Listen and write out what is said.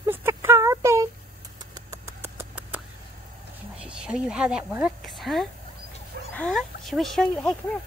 Mr. Carbon. I should show you how that works, huh? Huh? Should we show you? Hey, come here.